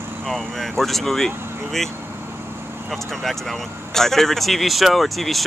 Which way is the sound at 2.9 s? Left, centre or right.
Centre.